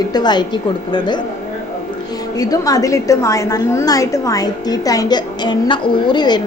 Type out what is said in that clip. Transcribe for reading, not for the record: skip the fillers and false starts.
ഇട്ട് വഴറ്റി കൊടുക്കുന്നത്. ഇതും അതിലിട്ട് നന്നായിട്ട് വഴറ്റിയിട്ട് അതിന്റെ എണ്ണ ഊറി വരുന്ന.